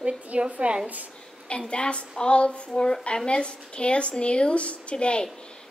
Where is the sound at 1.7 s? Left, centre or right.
Left.